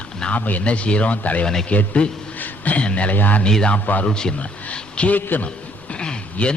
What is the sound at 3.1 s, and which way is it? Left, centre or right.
Speech, left.